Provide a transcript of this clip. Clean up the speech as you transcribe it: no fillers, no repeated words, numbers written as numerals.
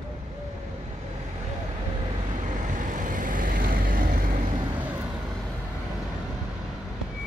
(no speech)